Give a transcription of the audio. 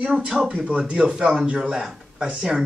You don't tell people a deal fell into your lap by.